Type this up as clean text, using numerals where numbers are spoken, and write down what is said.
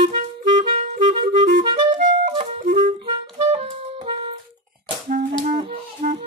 (no speech)